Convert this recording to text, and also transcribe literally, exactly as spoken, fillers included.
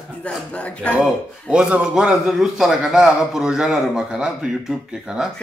دا دا او اوس به ګوره، زه روس سره که نه هغه پروژه لرم که نه په یوټیوب کې که نه.